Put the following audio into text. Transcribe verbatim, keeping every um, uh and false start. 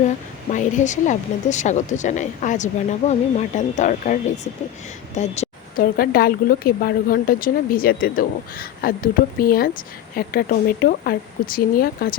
মায়ের হেসেলে আপনাদের স্বাগত জানাই। আজ বানাবো আমি মাটন তরকার রেসিপি। তার জন্য তরকার ডালগুলোকে বারো ঘন্টার জন্য ভিজাতে দেবো। আর দুটো পেঁয়াজ, একটা টমেটো আর কুচিয়ে নেওয়া কাঁচা।